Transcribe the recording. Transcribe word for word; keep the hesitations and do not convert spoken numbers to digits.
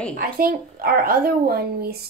I think our other one we